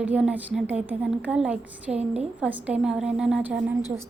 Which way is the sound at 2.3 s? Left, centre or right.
Centre.